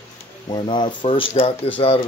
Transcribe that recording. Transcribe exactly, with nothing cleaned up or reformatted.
When I first got this out of